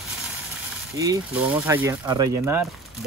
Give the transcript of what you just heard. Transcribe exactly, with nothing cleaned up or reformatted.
Y lo vamos a, a rellenar.